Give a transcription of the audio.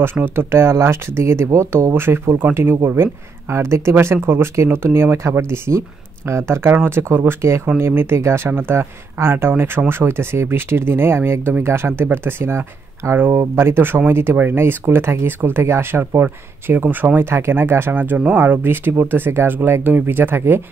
প্রশ্ন উত্তরটা লাস্ট দিকে দেবো, তো অবশ্যই ফুল কন্টিনিউ করবেন। আর দেখতে পাচ্ছেন খরগোশকে নতুন নিয়মে খাবার দিছি। তার কারণ হচ্ছে খরগোশকে এখন এমনিতে ঘাস আনাটা অনেক সমস্যা হইতেছে বৃষ্টির দিনে। আমি একদমই ঘাস আনতে পারতেছি না, আরও বাড়িতেও সময় দিতে পারি না, স্কুলে থাকি, স্কুল থেকে আসার পর সেরকম সময় থাকে না ঘাস আনার জন্য। আরও বৃষ্টি পড়তেছে, ঘাসগুলো একদমই ভিজা থাকে।